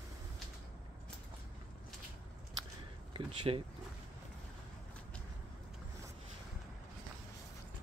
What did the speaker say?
Good shape.